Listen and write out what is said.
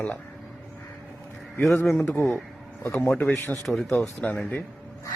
ఈరోజు మీ ముందుకు ఒక మోటివేషన్ స్టోరీతో వస్తున్నానండి.